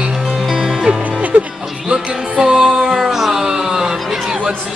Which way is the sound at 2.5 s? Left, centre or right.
Centre.